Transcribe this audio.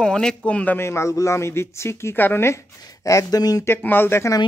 অনেক কম দামে এই মালগুলো আমি দিচ্ছি। কি কারণে? একদম ইনটেক মাল দেখেন, আমি।